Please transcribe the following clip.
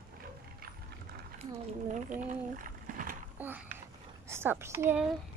I'm moving. Stop here.